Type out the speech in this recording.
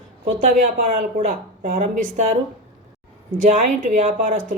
కొత్త వ్యాపారాలు కూడా ప్రారంభిస్తారు. జాయింట్ వ్యాపారస్తులు.